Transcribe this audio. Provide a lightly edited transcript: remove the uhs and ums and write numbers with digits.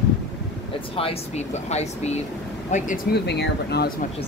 It's high speed, but high speed. Like, it's moving air, but not as much as